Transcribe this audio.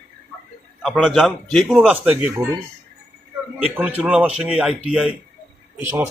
আপনারা যান, যে কোনো রাস্তায় গিয়ে ঘুরুন, এক্ষুনি চলুন আমার সঙ্গে আইটিআই এই সমস্ত।